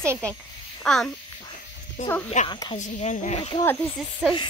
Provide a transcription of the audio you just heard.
Same thing. So, yeah, because you're in there. Oh my god, this is so